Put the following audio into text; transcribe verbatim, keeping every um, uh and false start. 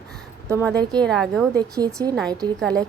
তোমাদেরকে এর আগেও দেখিয়েছি নাইটির কালেকশন।